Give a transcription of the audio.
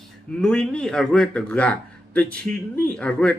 7 နံၣ်အရွဲၣ်တဂၤ, 10 နံၣ်အရွဲၣ်